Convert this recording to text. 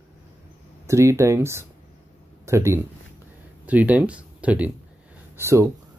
3 times 13, 3 times 13. So